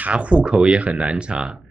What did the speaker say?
查户口也很难查。